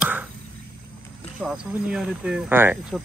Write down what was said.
実は遊びに言われて、はい。ちょっ